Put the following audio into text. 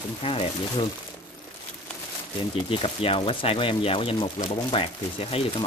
Cũng khá là đẹp, dễ thương. Thì anh chị truy cập vào website của em, vào cái danh mục là bong bóng bạc thì sẽ thấy được cái mẫu.